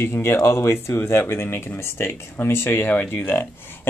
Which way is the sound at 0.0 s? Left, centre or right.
Left.